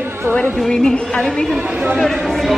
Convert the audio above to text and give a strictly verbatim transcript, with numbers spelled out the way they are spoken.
Pobre Tubini. A mí me dicen pobre.